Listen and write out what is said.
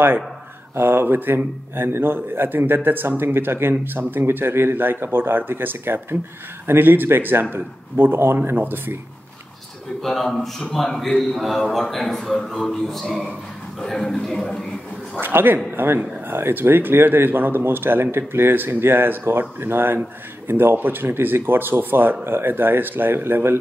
With him, and I think that that's something which, again, something which I really like about Hardik as a captain, and he leads by example, both on and off the field. Just a quick one on Shubman Gill. What kind of a role do you see for him in the T20? Again, I mean, it's very clear that he's one of the most talented players India has got, and in the opportunities he got so far at the highest level.